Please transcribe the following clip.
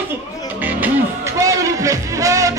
Barulho pra esse round.